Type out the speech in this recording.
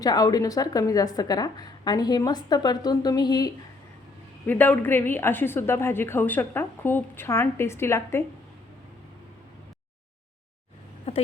तुमच्या आवडीनुसार कमी जास्त करा आणि हे मस्त परतून तुम्ही ही विदाऊट ग्रेव्ही अशीसुद्धा भाजी खाऊ शकता. खूप छान टेस्टी लागते. आता.